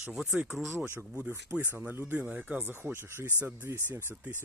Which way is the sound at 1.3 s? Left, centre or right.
Right.